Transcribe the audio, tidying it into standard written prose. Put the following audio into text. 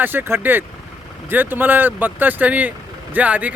असे खड्डे आहेत जे तुम्हाला बघताच त्यांनी जे अधिकारी.